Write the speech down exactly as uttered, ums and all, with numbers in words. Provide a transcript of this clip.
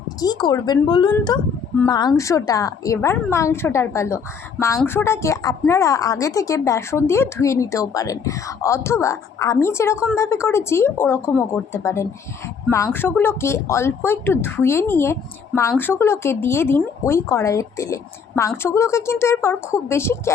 কি করবেন বলুন তো? মাংসটা, এবার মাংসটার পালো। মাংসটাকে আপনারা আগে থেকে বেসন দিয়ে ধুয়ে নিতেও পারেন, অথবা আমি যেরকমভাবে করেছি ওরকমও করতে পারেন। মাংসগুলোকে অল্প একটু ধুয়ে নিয়ে মাংসগুলোকে দিয়ে দিন ওই কড়াইয়ের তেলে। মাংসগুলোকে কিন্তু এরপর খুব বেশি।